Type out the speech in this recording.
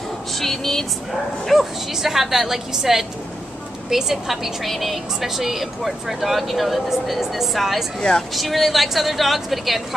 She needs to have that, like you said, basic puppy training, especially important for a dog, you know, that this is this size. Yeah. She really likes other dogs, but again,